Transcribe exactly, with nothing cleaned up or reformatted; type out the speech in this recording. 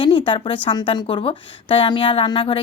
নিই, তারপরে স্নান করবো। তাই আমি আর রান্নাঘরে।